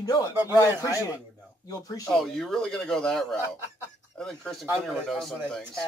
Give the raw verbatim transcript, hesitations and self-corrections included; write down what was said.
Know it. You'll But Brian Hyland appreciate it. would know. You'll appreciate it. Oh, you're really going to go that route? I think Kristen Kinnear would know I'm gonna, I'm gonna some things.